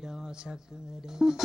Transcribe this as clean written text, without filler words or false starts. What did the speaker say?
ሲያግደው።